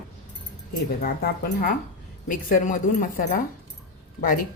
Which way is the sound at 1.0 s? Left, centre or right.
Left.